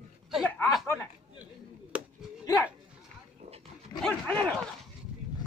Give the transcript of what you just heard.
Ire, tone. Ire.